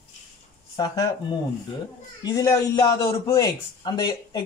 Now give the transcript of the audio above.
சக 3. இதுல இல்லாத உறுப்பு எக்ஸ், அந்த.